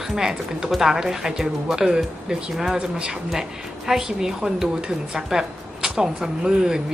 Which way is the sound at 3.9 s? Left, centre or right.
Centre.